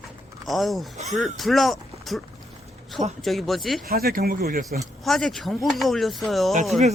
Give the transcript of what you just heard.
아유, 저기 뭐지? 화재 경보기 울렸어. 화재 경보기가 울렸어요. 나 집에서.